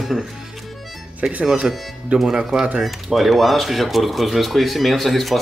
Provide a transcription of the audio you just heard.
Será que esse negócio vai demorar 4? Olha, eu acho que de acordo com os meus conhecimentos, a resposta